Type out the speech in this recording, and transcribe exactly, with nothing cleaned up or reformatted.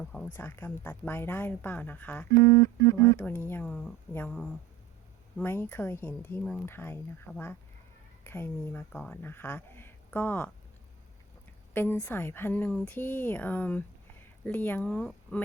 ของอุตสาหกรรมตัดใบได้หรือเปล่านะคะ เพราะว่าตัวนี้ยังยัง ไม่เคยเห็นที่เมืองไทยนะคะว่า ใครมีมาก่อนนะคะ ก็ เป็นสายพันธุ์หนึ่งที่ เลี้ยงไม่